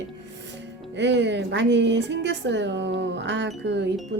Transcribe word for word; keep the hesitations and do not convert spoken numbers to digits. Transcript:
예, 많이 생겼어요. 아, 그 이쁜.